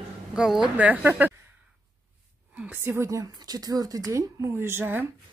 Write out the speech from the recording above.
Голодная. Сегодня четвертый день, мы уезжаем.